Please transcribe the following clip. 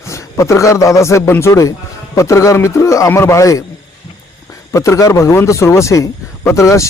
पत्रकार दादासाहेब बनसोडे, पत्रकार मित्र अमर भाळे, पत्रकार भगवंत सुरवसे, पत्रकार.